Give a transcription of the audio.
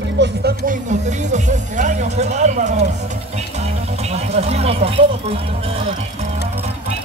Equipos están muy nutridos este año, qué bárbaros. Nos trajimos a todo Tuxtepec.